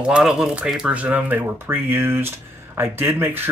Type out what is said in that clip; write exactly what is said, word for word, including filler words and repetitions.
A lot of little papers in them. They were pre-used. I did make sure.